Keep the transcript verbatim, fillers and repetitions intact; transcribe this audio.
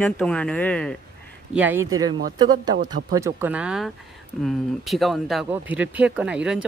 년 동안을 이 아이들을 뭐 뜨겁다고 덮어줬거나 음, 비가 온다고 비를 피했거나 이런 적.